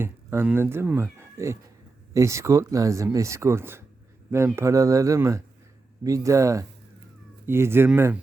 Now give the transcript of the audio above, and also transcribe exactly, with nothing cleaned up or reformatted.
Anladın mı? E, eskort lazım, eskort. Ben paralarımı bir daha yedirmem.